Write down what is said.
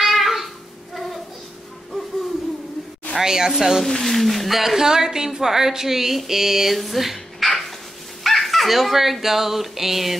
All right, y'all, so the color theme for our tree is silver, gold, and